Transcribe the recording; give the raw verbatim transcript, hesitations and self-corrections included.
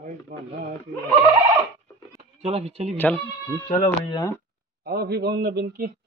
चलो फिर चलिए। चल। चलो भैया। आओ फिर कौन ना बिनकी।